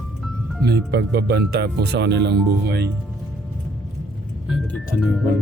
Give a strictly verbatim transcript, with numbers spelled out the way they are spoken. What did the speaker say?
May pagbabanta po sa kanilang buhay. At dito na kami.